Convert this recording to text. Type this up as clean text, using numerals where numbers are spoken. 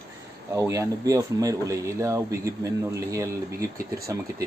أو يعني بيقف في المية القليلة، وبيجيب منه اللي هي اللي بيجيب كتير سمكة.